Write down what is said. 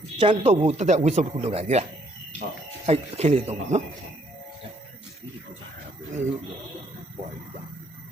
ကျန်းတုပ်ဖို့တက်တက်ဝစ်စုပ်တစ်ခုလုပ်လိုက်သေးလား။ဟုတ်။ အဲ့အခင်းလေးတော့နော်။ ဒီကိုချတာပေါ်ပါ။